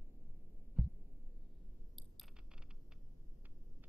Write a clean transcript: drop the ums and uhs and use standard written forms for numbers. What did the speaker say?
(no speech)